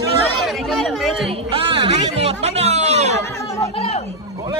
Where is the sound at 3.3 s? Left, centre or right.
Centre.